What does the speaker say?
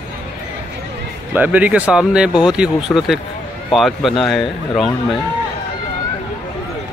Library के सामने बहुत ही खूबसूरत एक पार्क बना है राउंड में।